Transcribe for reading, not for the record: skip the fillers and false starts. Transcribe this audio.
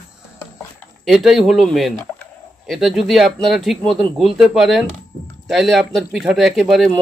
এটাই হলো মেন। এটা যদি আপনারা ঠিক মতন গুলতে পারেন তাইলে আপনার পিঠাটা একেবারে।